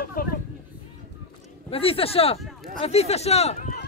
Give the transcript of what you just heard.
Vas-y Sacha. Vas-y Sacha.